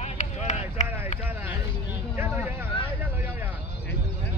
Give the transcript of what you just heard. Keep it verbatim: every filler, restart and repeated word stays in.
再嚟，再嚟，再嚟！一壘有人啊！一壘有人。